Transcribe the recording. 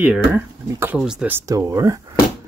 Here, let me close this door.